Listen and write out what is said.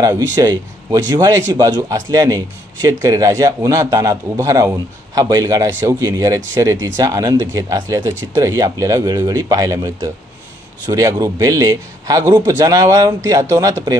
विषय व जिव्हाळ्याची बाजू असल्याने शेतकरी राजा उन्हातानात उभा राहून हा बैलगाडा शौकीन शर्यतीचा आनंद घेत असल्याचं चित्रही आपल्याला वेळोवेळी पाहायला मिळतं. सूर्या ग्रुप बेल्हे हा ग्रुप जनावरांवरती अतोनात प्रेम.